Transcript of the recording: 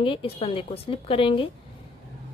इस फंदे को स्लिप करेंगे।